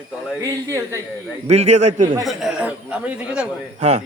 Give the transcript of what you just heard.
বিল দিয়ে যাইতে হবে। হ্যাঁ।